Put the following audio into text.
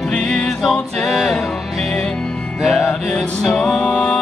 Please don't tell me that it's over.